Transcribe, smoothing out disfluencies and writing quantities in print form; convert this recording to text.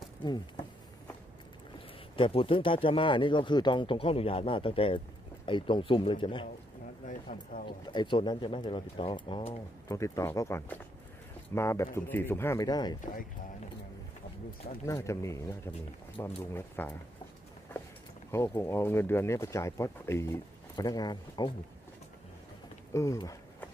แต่พูดถึงถ้าจะมานี่ก็คือต้องขออนุญาตมาตั้งแต่ไอ้ตรงซุ่มเลยใช่ไหม ในทางเข้า ไอ้โซนนั้นใช่ไหมที่เราติดต่ออ๋อต้องติดต่อก็ก่อน มาแบบสุ่มสี่สุ่มห้าไม่ได้ ใจขานะมันทำรูสั้น น่าจะมีบำรุงรักษา เขาคงเอาเงินเดือนนี้ไปจ่ายป๊อตไอ้พนักงาน เอ้า เออว่ะ